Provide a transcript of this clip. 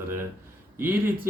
ಈ ರೀತಿ.